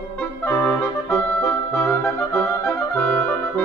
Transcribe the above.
(no speech)